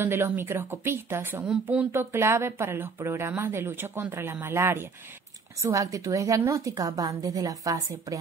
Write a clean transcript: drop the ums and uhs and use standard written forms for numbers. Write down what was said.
Donde los microscopistas son un punto clave para los programas de lucha contra la malaria. Sus actitudes diagnósticas van desde la fase.